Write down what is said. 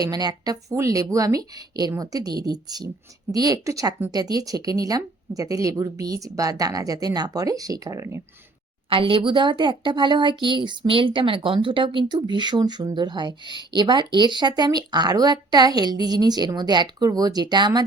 মানে একটা ফুল লেবু আমি এর মধ্যে দিয়ে দিচ্ছি। দিয়ে একটু ছাঁকনিটা দিয়ে ছেঁকে নিলাম, যাতে লেবুর বীজ বা দানা যাতে না পড়ে সেই কারণে। আর লেবু দেওয়াতে একটা ভালো হয় কি, স্মেলটা মানে গন্ধটাও কিন্তু ভীষণ সুন্দর হয়। এবার এর সাথে আমি আরও একটা হেলদি জিনিস এর মধ্যে অ্যাড করব, যেটা আমার।